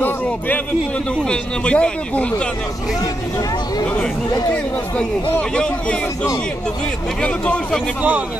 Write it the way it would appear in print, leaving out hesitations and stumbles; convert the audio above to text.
Де ви були на Майдані? Граждани України? Ну, давай. Який гражданин? А я видно, видно, видно, видно, що ви не були.